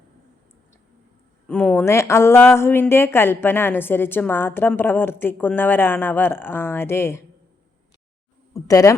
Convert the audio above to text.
3. അള്ളാഹുവിന്റെ കൽപ്പന അനുസരിച്ചു മാത്രം പ്രവർത്തിക്കുന്നവരാണവർ ആര്? ഉത്തരം.